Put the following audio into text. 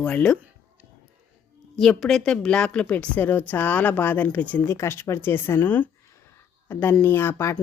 వాళ్ళు. ఎప్పుడైతే బ్లాక్లో పెట్టారో చాలా బాధ అనిపించింది. కష్టపడి చేశాను దాన్ని, ఆ పాటను.